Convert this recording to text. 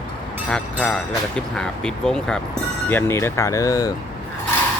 พักค่ะ แล้วก็15ปิดวงครับ เดือนนี้เด้อค่ะเด้อ